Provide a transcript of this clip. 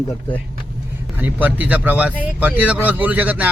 करतोय आणि परतीचा प्रवास बोलू शकत नाही.